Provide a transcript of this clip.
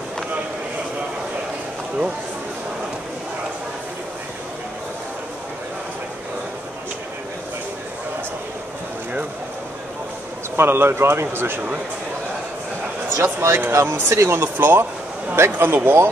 Cool. There we go. It's quite a low driving position, right? It's just like sitting on the floor, back on the wall.